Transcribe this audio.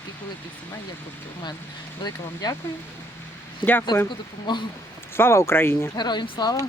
Таких великих сімей, як от у мене. Велике вам дякую Дякую. За таку допомогу. Слава Україні! Героям слава!